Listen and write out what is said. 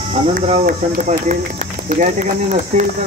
आनंदराव वसंत पाटील तर या ठिकाणी नसतील तर.